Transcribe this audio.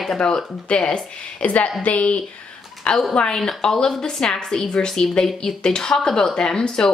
About this is that they outline all of the snacks that you've received. They talk about them. So